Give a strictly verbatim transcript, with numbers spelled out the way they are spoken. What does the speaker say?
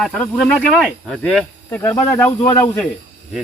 આ શરદ પૂનમ ના કહેવાય? હજે. તે ગરબા જાવું જોવા જવું છે. જે.